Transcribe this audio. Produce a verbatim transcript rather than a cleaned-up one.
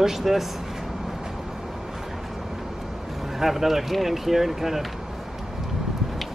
Push this. I have another hand here to kind of.